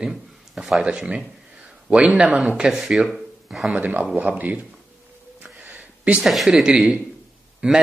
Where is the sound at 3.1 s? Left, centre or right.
Centre.